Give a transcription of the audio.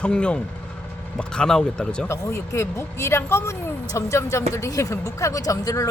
청룡 막 다 나오겠다, 그죠? 이렇게 묵이랑 검은 점점점들이 묵하고 점들로.